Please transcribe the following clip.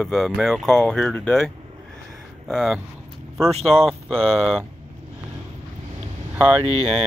Of a mail call here today. First off, Heidi.